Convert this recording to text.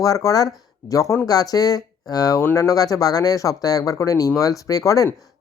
করার। যখন গাছে অন্যান্য গাছে বাগানে সপ্তাহে একবার করে নিম অয়েল স্প্রে করেন।